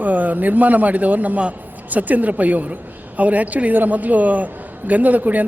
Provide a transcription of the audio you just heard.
ನಿರ್ಮಾಣ ಮಾಡಿದವರು ನಮ್ಮ ಸತ್ಯೇಂದ್ರ ಪೈ ಅವರು. ಅವರು ಆ್ಯಕ್ಚುಲಿ ಇದರ ಮೊದಲು ಗಂಧದ ಕುಡಿ ಅಂತ.